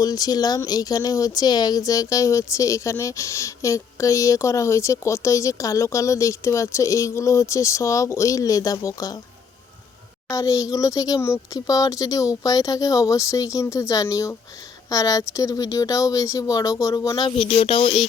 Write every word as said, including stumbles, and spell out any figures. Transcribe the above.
বলছিলাম এইখানে হচ্ছে এক জায়গায় হচ্ছে এখানে ইয়ে করা হয়েছে, কত এই যে কালো কালো দেখতে পাচ্ছ, এইগুলো হচ্ছে সব ওই লেদা পোকা। আর এইগুলো থেকে মুক্তি পাওয়ার যদি উপায় থাকে অবশ্যই কিন্তু জানিও। আর আজকের ভিডিওটাও বেশি বড় করব না, ভিডিওটাও এই।